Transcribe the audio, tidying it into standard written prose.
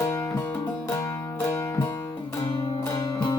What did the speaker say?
(no speech)